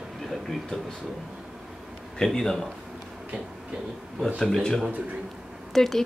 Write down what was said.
Dehydrated also. Can eat or not? Can eat. What temperature? Want to drink. 38.